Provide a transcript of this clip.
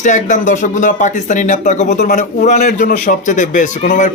একদম দর্শক বন্ধুরা, পাকিস্তানি ন্যাপতা কবুতর মানে উড়ানের জন্য সবচেয়ে বেস্ট। কোনো ভাই।